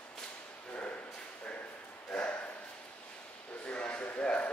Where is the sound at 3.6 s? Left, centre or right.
Left.